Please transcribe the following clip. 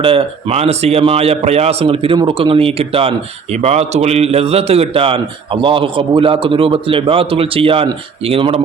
മാനസികമായ പ്രയാസങ്ങൾ, പിരിമുറുക്കങ്ങൾ നീക്കിട്ടാൻ, ഇബാദത്തുകളിൽ ലദ്ദത്ത് കിട്ടാൻ, അള്ളാഹു കബൂലാക്കുന്ന രൂപത്തിൽ ഇബാദത്തുകൾ ചെയ്യാൻ, ഇങ്ങനെ നമ്മുടെ.